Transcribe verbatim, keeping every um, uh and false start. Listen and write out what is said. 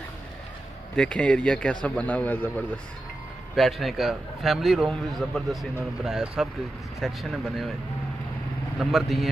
देखें एरिया कैसा बना हुआ है, ज़बरदस्त बैठने का। फैमिली रूम भी ज़बरदस्त इन्होंने बनाया, सब सेक्शन बने हुए, नंबर दिए।